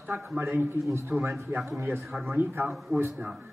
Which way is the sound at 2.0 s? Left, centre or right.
Centre.